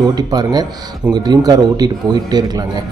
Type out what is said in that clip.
ஓட்டி பாருங்கள். உங்கள் ட்ரீம் காரை ஓட்டிகிட்டு போயிட்டே இருக்கலாங்க.